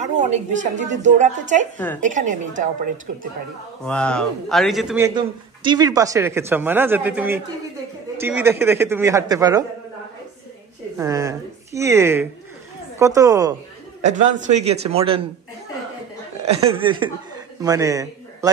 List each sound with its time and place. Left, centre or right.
0.0 s a woman's voice: right
3.8 s a man's voice: centre
11.0 s a man's voice: centre
14.0 s a woman's voice: right
16.4 s a man's voice: centre